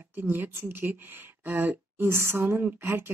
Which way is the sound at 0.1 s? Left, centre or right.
Right.